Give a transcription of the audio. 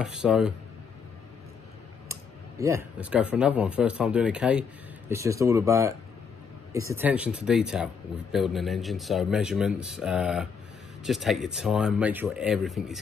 So yeah, let's go for another one. First time doing a Kei. It's just all about, it's attention to detail with building an engine. So measurements, just take your time, make sure everything is